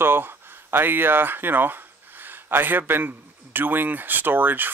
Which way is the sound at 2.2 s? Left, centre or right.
Right.